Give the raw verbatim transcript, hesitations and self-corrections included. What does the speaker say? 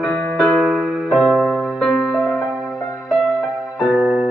(no speech)